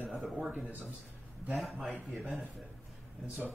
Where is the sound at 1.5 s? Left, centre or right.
Centre.